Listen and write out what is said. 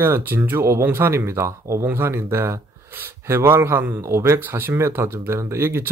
여기는 진주 오봉산입니다. 오봉산인데 해발 한 540m쯤 되는데 여기